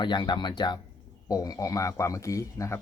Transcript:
ยางดำมันจะโป่งออกมากว่าเมื่อกี้นะครับ